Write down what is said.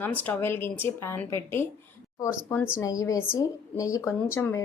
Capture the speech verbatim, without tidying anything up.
Stove వెలిగించి pan పెట్టి four spoons నెయ్యి వేసి, నెయ్యి కొంచెం.